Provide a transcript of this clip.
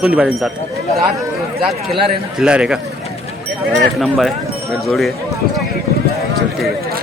कोणती बैलांची जात? जात जात खिलार आहे ना. खिल्लार आहे का? एक नंबर आहे बैल जोडी आहे. चल, ठीक आहे.